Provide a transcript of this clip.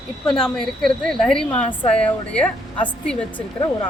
இப்போ நாம் இருக்கிறது லஹிரி மகாசாயாவுடைய அஸ்தி வச்சிருக்கிற ஒரு